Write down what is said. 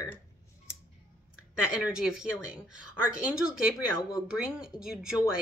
That energy of healing. Archangel Gabriel will bring you joy.